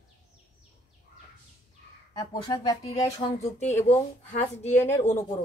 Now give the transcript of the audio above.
পোষক ব্যাকটেরিয়ায় সংযুক্তি এবং ফাজ ডিএনএর অনুপ্রবেশ।